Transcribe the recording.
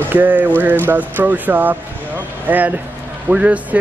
Okay, we're here in Bass Pro Shop, and we're just